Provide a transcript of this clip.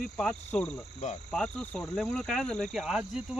5 सोडलं. 5 सोडल्यामुळे काय झालं की आज जे तुम्हाला